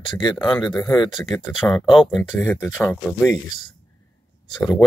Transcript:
To get under the hood to get the trunk open to hit the trunk release. So the way